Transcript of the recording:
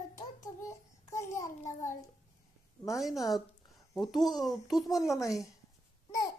होतो, तुम्ही खाली आणला गाडी. नाही ना, मग तूच म्हणला नाही. नाही.